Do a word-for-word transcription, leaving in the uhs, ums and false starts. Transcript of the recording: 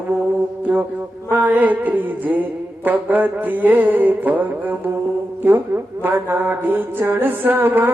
મૂક્યો, માએ ત્રીજે પગથિયે પગ મૂક્યો, મના ઢીચણ સમા.